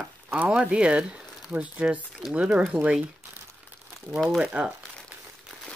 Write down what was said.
All I did was just literally roll it up.